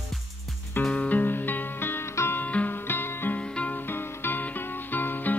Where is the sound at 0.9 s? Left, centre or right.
Left.